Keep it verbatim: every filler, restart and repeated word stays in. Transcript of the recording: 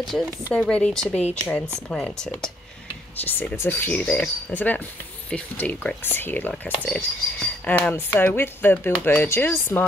They're ready to be transplanted. Just see, there's a few there. There's about fifty Grex here, like I said. Um, so with the Billbergias, my